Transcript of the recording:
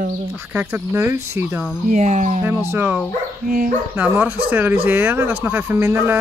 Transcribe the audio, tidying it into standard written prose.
Ach, kijk dat neusje dan. Ja. Helemaal zo. Ja. Nou, morgen steriliseren, dat is nog even minder leuk.